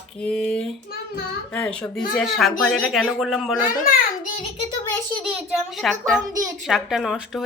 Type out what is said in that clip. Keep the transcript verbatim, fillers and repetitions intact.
কে হ্যাঁ সব দিয়েছি। আর শাক ভাজাটা কেন করলাম বলো তো? দিদিকে তো বেশি দিয়েছো, আমাকে তো শাকটা কম দিয়েছো। শাকটা নষ্ট।